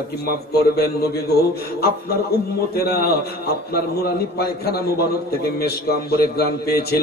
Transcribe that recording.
কি মাফ করবেন নবী গো? আপনার উম্মতেরা আপনার নুরানি পায়খানা মুবারক থেকে মেশক আম্বরের ঘ্রাণ পেয়েছিল।